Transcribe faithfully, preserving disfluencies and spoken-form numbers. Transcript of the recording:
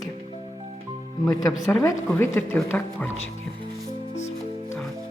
Можете об серветку витерти отак пальчики. Так.